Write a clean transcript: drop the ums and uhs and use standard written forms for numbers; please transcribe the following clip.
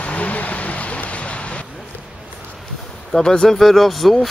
Dabei sind wir doch so